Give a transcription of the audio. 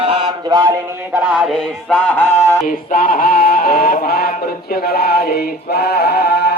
జ్వాలినీ కళాయై స్వాహా స్వాహా. ఓం మృత్యుకళాయై స్వాహా.